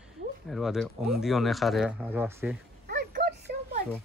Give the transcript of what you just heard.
এর বাদে অমদি অনেক আরো আছে। তো।